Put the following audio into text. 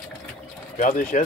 Regardez, j'ai